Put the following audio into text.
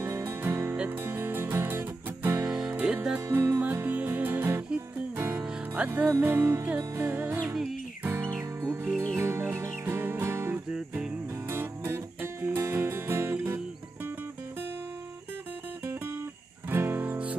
ඇති. එදත් මගේ හිත අද මෙන් කැප වී ඔබේ නමට පුද දෙන්න ඇති.